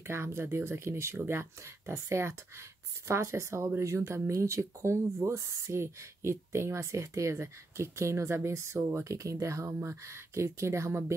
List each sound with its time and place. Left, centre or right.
0.0 s speech: right